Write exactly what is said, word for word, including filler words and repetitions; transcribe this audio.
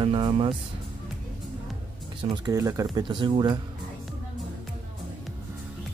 Nada más que se nos cree la carpeta segura.